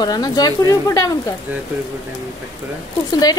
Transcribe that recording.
করা না, জয়পুরের উপর ডায়মন্ড কাট। জয়পুরের উপর ডায়মন্ড কাট করা। খুব সুন্দর। এটা।